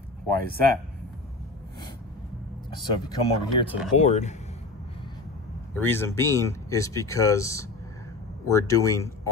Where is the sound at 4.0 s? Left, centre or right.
Left.